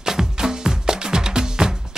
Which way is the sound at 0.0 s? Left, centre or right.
Centre.